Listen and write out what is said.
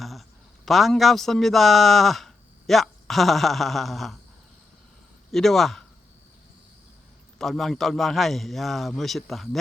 반갑습니다. 야, 이리 와. 똘망똘망하이. 야, 멋있다.